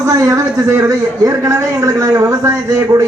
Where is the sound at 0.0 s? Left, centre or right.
Right.